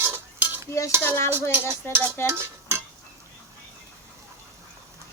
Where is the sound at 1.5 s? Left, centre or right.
Right.